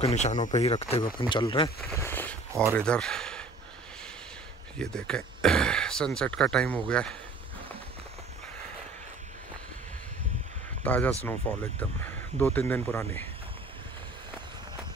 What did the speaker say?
के निशानों पे ही रखते हुए अपन चल रहे हैं। और इधर ये देखें सनसेट का टाइम हो गया है, ताज़ा स्नोफॉल एकदम 2-3 दिन पुरानी।